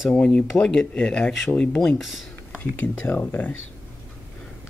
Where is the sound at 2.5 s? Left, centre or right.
Left.